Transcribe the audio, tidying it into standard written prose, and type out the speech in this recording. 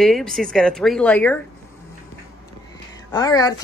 Tubes. He's got a 3-layer. All right, if